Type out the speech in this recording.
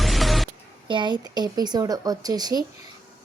8th episode వచ్చేసి.